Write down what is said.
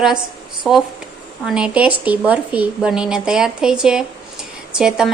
સરસ સોફ્ટ અને ટેસ્ટી બરફી બનીને તૈયાર થઈ છે, જે તમે